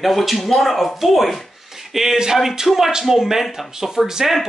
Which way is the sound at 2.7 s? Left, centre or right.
Centre.